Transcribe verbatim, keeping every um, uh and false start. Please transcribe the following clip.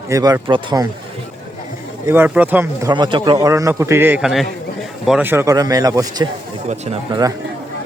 এবার প্রথম এবার প্রথম ধর্মচক্র অরণ্য কুটিরে এখানে বড়সড় করে মেলা বসছে, দেখতে পাচ্ছেন আপনারা।